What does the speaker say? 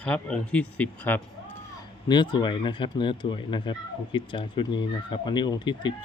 ครับ องค์ที่10ครับ เนื้อสวยนะครับ เนื้อสวยนะครับองค์คิดจ๋าชุดนี้นะครับ อันนี้องค์ที่10